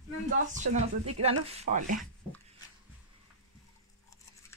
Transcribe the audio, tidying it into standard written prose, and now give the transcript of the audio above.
Men da skjønner han altså at det ikke er noe farlig.